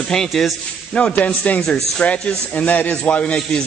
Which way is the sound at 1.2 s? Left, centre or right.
Left.